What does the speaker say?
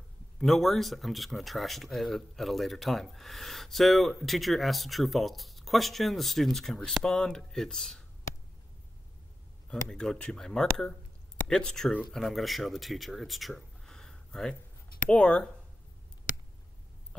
No worries, I'm just going to trash it at a later time. So teacher asks a true false question. The students can respond. Let me go to my marker. It's true, and I'm going to show the teacher it's true. All right? Or